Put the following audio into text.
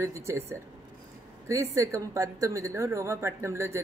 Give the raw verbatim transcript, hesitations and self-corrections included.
అభివృద్ధి చేశారు. క్రీస్తు శకం పంతొమ్మిదిలో రోమాపట్నంలో.